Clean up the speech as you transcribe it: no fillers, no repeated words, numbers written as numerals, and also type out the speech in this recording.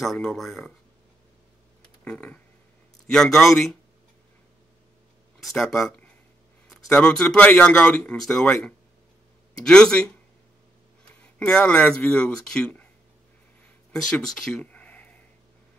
Talking to nobody else. Mm-mm. Young Goldie, step up. Step up to the plate, Young Goldie. I'm still waiting. Juicy. Yeah, our last video was cute. That shit was cute.